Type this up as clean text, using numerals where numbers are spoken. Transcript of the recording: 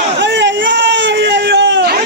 ಅಯ್ಯಯ್ಯೋ ಅಯ್ಯಯ್ಯೋ.